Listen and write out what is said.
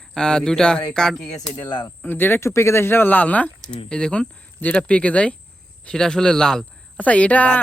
দুইটা কাঠ গেছে, এটা লাল। যেটা একটু পেকে যায় সেটা আবার লাল না? এই দেখুন, যেটা পেকে যায় সেটা আসলে লাল। আচ্ছা, এটা।